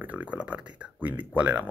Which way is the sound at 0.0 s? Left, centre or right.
Centre.